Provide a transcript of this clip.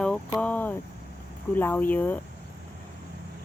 แล้วก็ กุเลาเยอะ